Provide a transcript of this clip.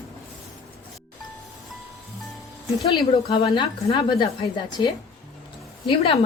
મીઠો લીમડો ખાવાના ઘણા બધા ફાયદા છે. લીમડામાં